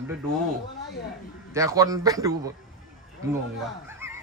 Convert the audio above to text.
ฤดู แต่คนไปดูบอกงงว่ะ